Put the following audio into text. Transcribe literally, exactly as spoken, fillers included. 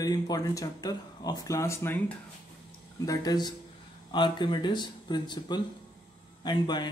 Very important chapter of class ninth, that is Archimedes principle and buoyancy.